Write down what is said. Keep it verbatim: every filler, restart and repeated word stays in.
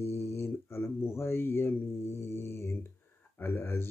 Al-Muhaymin. Al.